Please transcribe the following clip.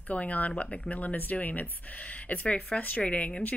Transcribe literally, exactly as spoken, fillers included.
Going on, what Macmillan is doing. It's it's very frustrating. And she